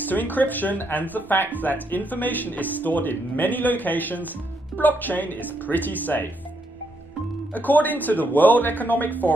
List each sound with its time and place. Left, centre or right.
0.0 s speech: left
7.5 s speech: left